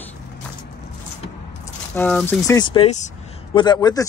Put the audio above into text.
So you can see space with the